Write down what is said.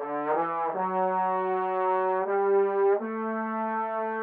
(no speech)